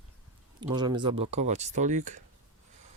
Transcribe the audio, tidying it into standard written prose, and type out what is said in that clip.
Możemy zablokować stolik.